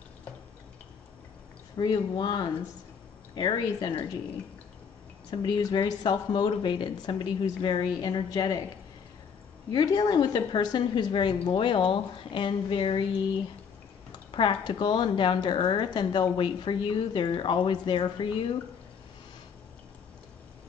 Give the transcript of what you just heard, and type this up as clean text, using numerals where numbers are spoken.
Three of Wands, Aries energy. Somebody who's very self-motivated, somebody who's very energetic. You're dealing with a person who's very loyal and very practical and down to earth, and they'll wait for you. They're always there for you.